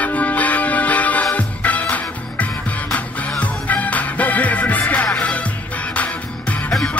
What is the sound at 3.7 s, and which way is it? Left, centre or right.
Music, centre.